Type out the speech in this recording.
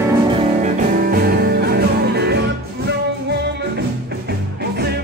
(no speech)